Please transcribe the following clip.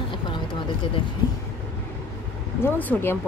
এখন আমি তোমাদেরকে দেখাই, যেমন সোডিয়াম।